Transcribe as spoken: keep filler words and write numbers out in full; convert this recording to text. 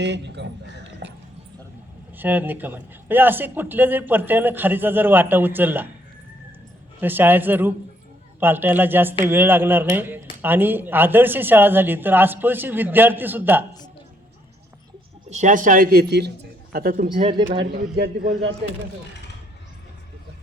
शरद निकम. म्हणजे असे कुठल्या जरी प्रत्येकानं खारीचा जर वाटा उचलला तर शाळेचं रूप पालटायला जास्त वेळ लागणार नाही आणि आदर्श शाळा झाली तर आसपासचे विद्यार्थीसुद्धा ह्या शाळेत येतील. आता तुमच्या शाळेतले बाहेरचे विद्यार्थी कोण जात नाही का?